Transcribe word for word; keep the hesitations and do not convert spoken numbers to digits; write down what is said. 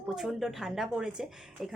প্রচণ্ড ঠান্ডা পড়েছে এখানে।